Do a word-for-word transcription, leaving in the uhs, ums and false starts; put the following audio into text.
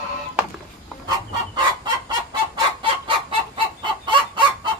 (no speech)